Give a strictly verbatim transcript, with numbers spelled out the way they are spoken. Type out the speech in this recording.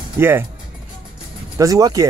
Yeah. Does it work here?